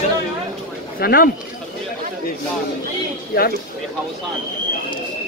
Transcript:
सनम यार।